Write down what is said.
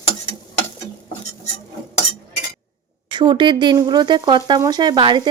ছুটির দিনগুলোতে কর্তামশাই বাড়িতে